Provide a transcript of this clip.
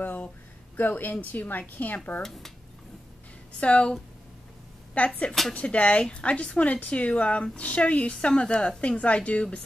Will go into my camper. So that's it for today. I just wanted to show you some of the things I do.